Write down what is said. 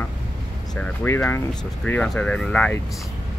Se me cuidan, suscríbanse, den likes.